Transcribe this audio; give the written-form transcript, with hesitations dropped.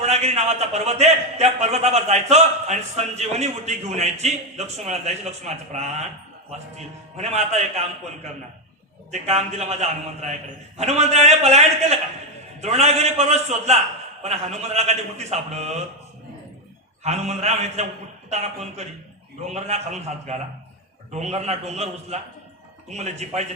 द्रोणागिरी नावाचा पर्वत आहे, त्या पर्वतावर जायचं आणि संजीवनी उटी घेऊन यायची, लक्ष्मणाला जायची, लक्ष्मणाचे प्राण वाचतील. म्हणे मग आता हे काम कोण करणार? ते काम दिलं माझ्या हनुमंतरायाकडे. हनुमंतरायाने पलायन केलं का? द्रोणागिरी पर्वत शोधला, पण हनुमंतराया कधी उटी सापडत. हनुमंतराय म्हणे कुटाना कोण करी? डोंगरना खालून हात घाला, डोंगरना डोंगर उचला, तुम्हाला जी पाहिजे.